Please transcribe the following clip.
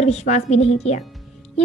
विश्वास भी नहीं किया। ये।